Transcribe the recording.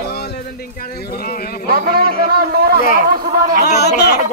లేదంటే ఇంకా.